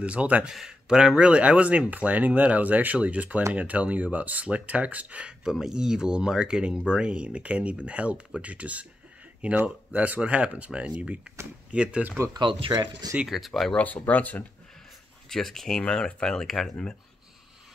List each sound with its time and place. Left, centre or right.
0.0 s speech: right
0.5 s speech: centre
5.4 s speech: centre
13.3 s speech: centre
13.7 s speech: left
15.2 s speech: centre
15.8 s speech: centre